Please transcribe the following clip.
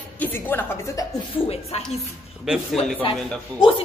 Hizi nguo nakwambia zote ufue saa hizi. Babe, si nilikwambia Ufue saa nitafua.